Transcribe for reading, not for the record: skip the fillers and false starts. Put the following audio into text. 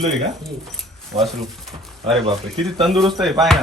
आहे का वासरू? अरे बापरे, किती तंदुरुस्त आहे पाय ना.